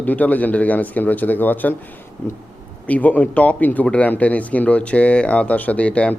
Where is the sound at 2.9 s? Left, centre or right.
Left.